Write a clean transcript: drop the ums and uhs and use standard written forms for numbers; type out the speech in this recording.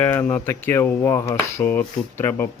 На таке увага, що тут треба